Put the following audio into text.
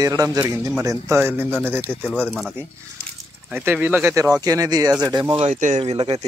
ఏరడం జరిగింది. మరి ఎంత వెళ్ళిందో అనేది అయితే తెలియదు మనకి. అయితే వీళ్ళకైతే రాకీ అనేది యాజ్ ఎ డెమోగా అయితే వీళ్ళకైతే.